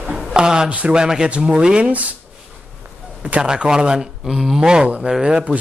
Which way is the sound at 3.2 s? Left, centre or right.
Right.